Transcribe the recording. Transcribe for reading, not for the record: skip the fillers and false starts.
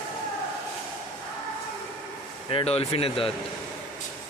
এটা ডলফিনের দাঁত।